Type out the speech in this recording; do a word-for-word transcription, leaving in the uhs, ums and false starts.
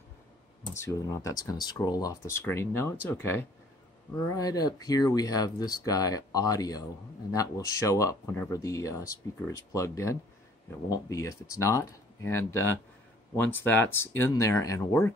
Let's see whether or not that's gonna scroll off the screen. No, it's okay. Right up here we have this guy, audio, and that will show up whenever the uh, speaker is plugged in. It won't be if it's not. And uh, once that's in there and working,